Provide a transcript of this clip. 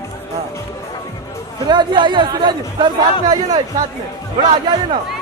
हाँ श्रेया जी आइए, श्रेया जी सर साथ में आइए ना, एक साथ में थोड़ा आगे आइए ना।